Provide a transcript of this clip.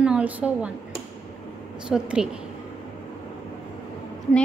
Also 1, so 3.